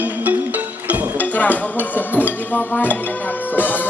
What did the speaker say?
กราบขอบคุณเสียงปรบมือที่มอบให้นะครับ